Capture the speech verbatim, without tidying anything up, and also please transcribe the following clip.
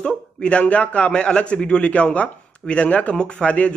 दोस्तों विदंगा का मैं अलग से वीडियो लेके आऊँगा। विदंगा के मुख्य फायदे।